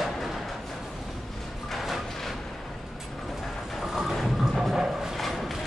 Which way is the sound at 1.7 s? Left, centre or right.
Centre.